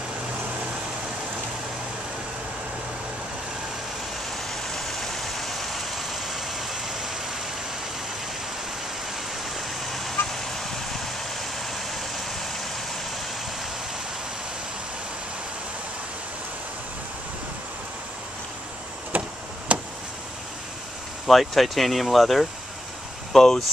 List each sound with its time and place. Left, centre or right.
4.3 s vehicle: centre
9.4 s vehicle: centre
19.1 s a sound: right
19.7 s tick-tock: right
21.3 s speech: centre